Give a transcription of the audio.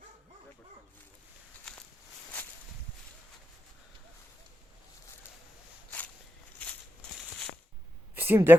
Всім дякую.